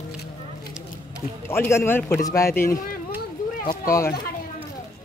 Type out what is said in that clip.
अलिकति मात्रै फुटेज पाएँ त्यही नि टक्क अगाडि।